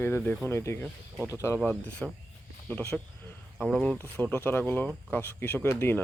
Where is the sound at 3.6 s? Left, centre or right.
Centre.